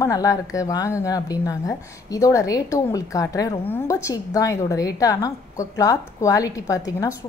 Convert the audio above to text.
நல்லா இருக்குது, வாங்குங்க அப்படின்னாங்க. இதோட ரேட்டும் உங்களுக்கு காட்டுறேன். ரொம்ப சீப் தான் இதோட ரேட்டு. ஆனால் கிளாத் குவாலிட்டி பார்த்தீங்கன்னா.